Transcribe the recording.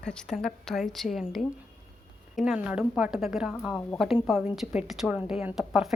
ఖచ్చితంగా ట్రై చేయండి. నా నడుం పాట దగ్గర ఆ 1.25 ఇంచు పెట్టి చూడండి ఎంత పర్ఫెక్ట్.